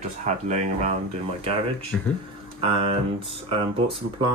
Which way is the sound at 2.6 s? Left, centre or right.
Centre.